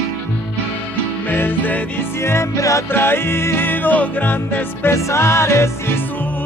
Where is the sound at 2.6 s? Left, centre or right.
Left.